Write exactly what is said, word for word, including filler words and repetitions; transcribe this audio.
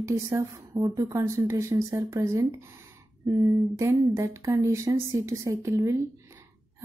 Of O two concentrations are present, then that condition C two cycle will.